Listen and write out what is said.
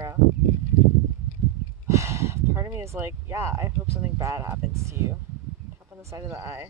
Part of me is like, yeah, I hope something bad happens to you. Tap on the side of the eye.